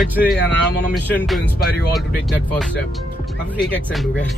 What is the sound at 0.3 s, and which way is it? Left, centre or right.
Speech, left.